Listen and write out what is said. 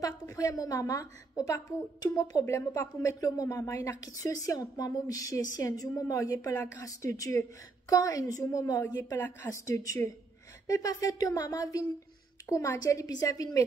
Pa pou fer mo mama, mo pa pou, tou mo problem, mo pa pou met lor mo mama, ena kiksoz se ant mwa, mo misie, si enn zour mo marye par lagras de Die. Kan enn zour mo marye par lagras de Die. Me pa fer to mama vinn, koumadir, li bizin vinn met